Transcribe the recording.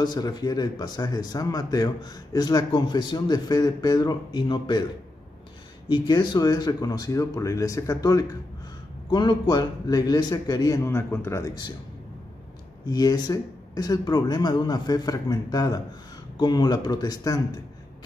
Se refiere el pasaje de San Mateo es la confesión de fe de Pedro y no Pedro, y que eso es reconocido por la Iglesia Católica, con lo cual la Iglesia caería en una contradicción. Y ese es el problema de una fe fragmentada, como la protestante.